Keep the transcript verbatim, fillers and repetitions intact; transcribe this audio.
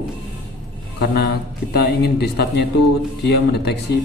Karena kita ingin di startnya itu dia mendeteksi.